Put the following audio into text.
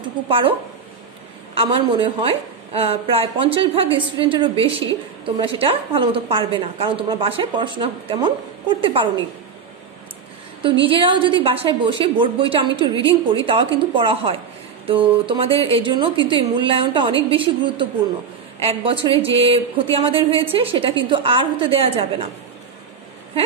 কতটুকু পারো? আমার মনে হয় প্রায় 50% স্টুডেন্টেরও বেশি তোমরা সেটা ভালো মতো পারবে না, কারণ তোমরা বাসায় পড়াশোনা তেমন করতে পারোনি। তো নিজেরাও যদি বাসায় বসে বোর্ড বইটা আমি একটু রিডিং করি, তাও কিন্তু পড়া হয়। তো তোমাদের এই জন্য কিন্তু এই মূল্যায়নটা অনেক বেশি গুরুত্বপূর্ণ। এক বছরে যে ক্ষতি আমাদের হয়েছে সেটা কিন্তু আর হতে দেয়া যাবে না। হ্যাঁ।